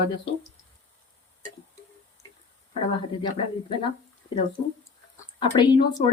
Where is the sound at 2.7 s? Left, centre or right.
Centre.